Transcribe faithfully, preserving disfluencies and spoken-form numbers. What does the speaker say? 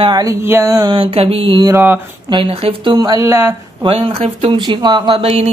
عليا كبيرا. وإن خفتم ألا وإن خفتم شقاق.